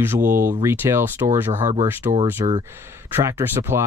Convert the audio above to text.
Usual retail stores or hardware stores or Tractor Supply.